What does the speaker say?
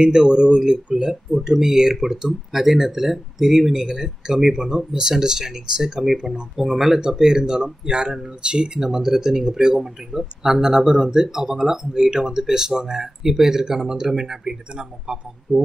இந்த உறவுகளுக்குள்ள ஒற்றுமையை ஏற்படுத்தும். அதே நேரத்தில் பிரிவினைகளை கம்மி பண்ணும், மிஸ் அண்டர்ஸ்டாண்டிங்ஸை கம்மி பண்ணும். உங்கள் மேலே தப்பே இருந்தாலும் யாரை நினச்சி இந்த மந்திரத்தை நீங்கள் பிரயோகம் பண்ணுறீங்களோ அந்த நபர் வந்து அவங்களா உங்ககிட்ட வந்து பேசுவாங்க. இப்போ இதற்கான மந்திரம் என்ன அப்படின்றத நம்ம பார்ப்போம்.